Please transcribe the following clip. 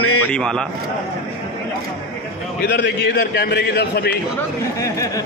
बड़ी माला। इधर देखिए, इधर कैमरे की तरफ सभी।